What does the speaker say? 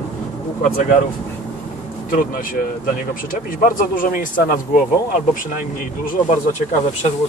Układ zegarów, trudno się do niego przyczepić. Bardzo dużo miejsca nad głową, albo przynajmniej dużo. Bardzo ciekawe.